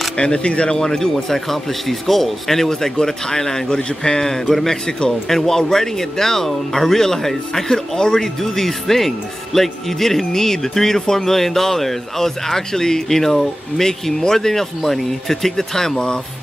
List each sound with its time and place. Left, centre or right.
0.2 s speech: left
0.8 s speech: centre
5.3 s speech: centre